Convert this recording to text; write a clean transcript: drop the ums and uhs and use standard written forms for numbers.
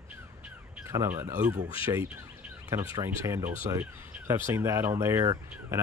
Kind of an oval shape, kind of strange handle. So I've seen that on there, and